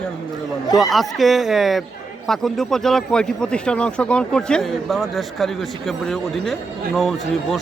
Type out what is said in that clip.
তো আজকে পাকুন্দিয়া উপজেলার কয়টি প্রতিষ্ঠান অংশগ্রহণ করছে? বাংলাদেশ কারিগরি শিক্ষা বোর্ডের অধীনে নবম শ্রেণী।